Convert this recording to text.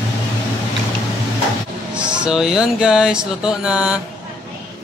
So yun guys, luto na.